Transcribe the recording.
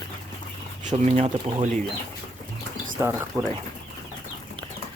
Щоб міняти поголів'я старих курей.